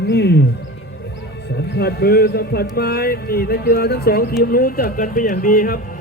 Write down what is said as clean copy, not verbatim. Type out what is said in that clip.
นี่ สัมผัสมือสัมผัสไม้นี่นักกีฬาทั้งสองทีมรู้จักกันเป็นอย่างดีครับ